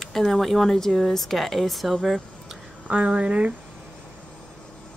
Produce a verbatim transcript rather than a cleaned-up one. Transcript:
And then what you want to do is get a silver eyeliner.